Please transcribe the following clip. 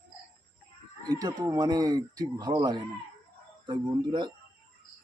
এটা তো মানে ঠিক ভালো লাগে না। তাই বন্ধুরা।